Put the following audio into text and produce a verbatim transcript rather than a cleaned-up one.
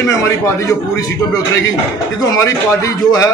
में हमारी पार्टी जो पूरी सीटों पे उतरेगी, क्योंकि हमारी पार्टी जो है।